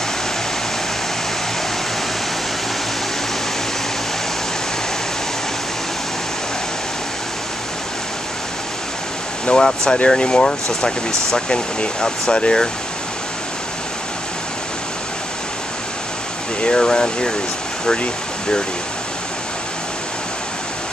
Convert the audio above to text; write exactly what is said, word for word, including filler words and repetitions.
No outside air anymore, so it's not gonna be sucking any outside air. The air around here is pretty dirty.